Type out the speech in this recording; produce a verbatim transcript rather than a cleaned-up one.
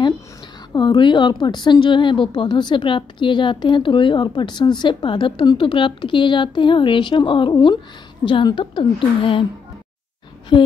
और रुई और पटसन जो है वो पौधों से प्राप्त किए जाते हैं, तो रुई और पटसन से पादप तंतु प्राप्त किए जाते हैं और रेशम और ऊन जांतव तंतु है। फिर।